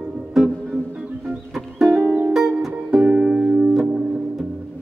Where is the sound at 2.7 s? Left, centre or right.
Right.